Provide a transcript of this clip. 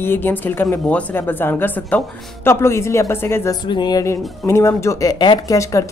ये गेम्स खेलकर मैं बहुत सारे पैसा अर्न कर सकता हूँ। तो आप लोग इजीली आप से 10 रुपीज़ मिनिमम जो ऐड कैश करके।